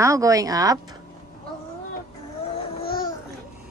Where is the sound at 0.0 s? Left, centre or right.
Centre.